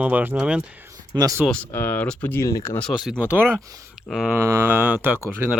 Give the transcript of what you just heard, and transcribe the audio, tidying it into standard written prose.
Важний момент. Насос, розподільник, насос від мотора, також генератор.